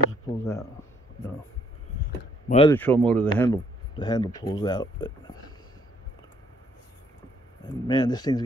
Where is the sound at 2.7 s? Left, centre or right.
Centre.